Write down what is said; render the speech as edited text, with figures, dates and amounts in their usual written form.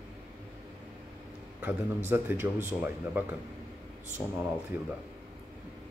Kadınımıza tecavüz olayında bakın son 16 yılda.